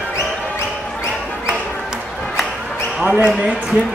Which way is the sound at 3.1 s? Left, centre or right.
Right.